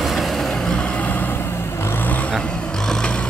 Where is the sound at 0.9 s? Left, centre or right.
Left.